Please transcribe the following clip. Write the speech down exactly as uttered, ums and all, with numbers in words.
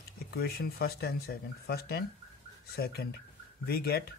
Equation first and second, first and second, we get.